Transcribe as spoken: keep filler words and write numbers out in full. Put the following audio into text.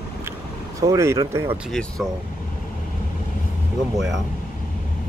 서울에 이런 땅이 어떻게 있어? 이건 뭐야?